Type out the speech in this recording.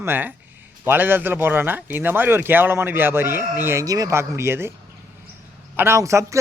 வலைதளத்தில் போடுறோன்னா இந்த மாதிரி ஒரு கேவலமான வியாபாரியை நீங்கள் எங்கேயுமே பார்க்க முடியாது. ஆனால் அவங்க.